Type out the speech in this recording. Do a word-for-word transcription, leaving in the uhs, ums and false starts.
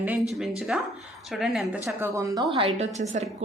ఇంచుమించుగా. చూడండి ఎంత చక్కగా ఉందో. హైట్ వచ్చేసరికి.